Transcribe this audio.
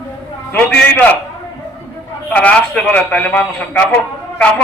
যদি এইবার তারা আসতে পারে তাহলে মানুষের কাপড়।